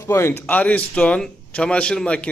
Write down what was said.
Point Ariston çamaşır makinesi.